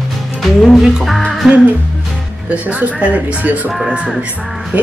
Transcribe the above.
Muy rico. Pues eso está delicioso, corazones. ¿Eh?